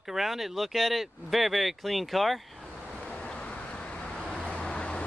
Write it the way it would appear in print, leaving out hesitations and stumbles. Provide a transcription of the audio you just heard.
Around it, look at it. Very, very clean car.